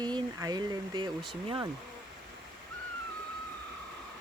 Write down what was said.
그린 아일랜드에 오시면.